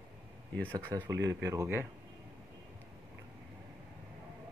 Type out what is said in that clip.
ये successfully repair हो गया।